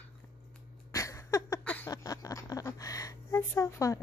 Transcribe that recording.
That's so fun.